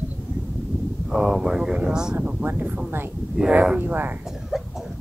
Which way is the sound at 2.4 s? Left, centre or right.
Right.